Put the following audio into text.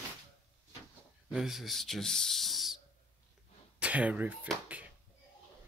This is just terrific.